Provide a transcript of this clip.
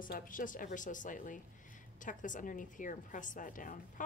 This up just ever so slightly. Tuck this underneath here and press that down.